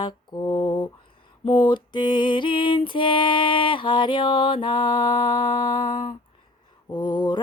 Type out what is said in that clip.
못 들은 채 하려나.